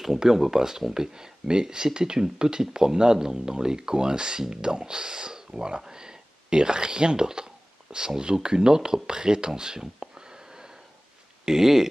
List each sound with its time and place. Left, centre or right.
0.0 s speech: centre